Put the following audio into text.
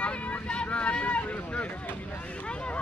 Drive, let's go.